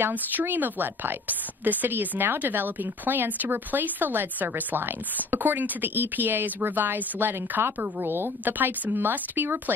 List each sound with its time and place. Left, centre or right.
0.1 s a woman's voice: right